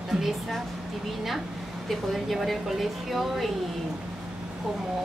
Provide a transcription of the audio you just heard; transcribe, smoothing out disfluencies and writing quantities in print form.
Fortaleza divina de poder llevar el colegio y como